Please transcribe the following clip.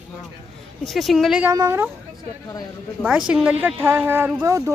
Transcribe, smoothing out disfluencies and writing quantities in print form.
इसके सिंगल ही क्या मांग रहा हो भाई? सिंगल का 18,000 रुपये और दो।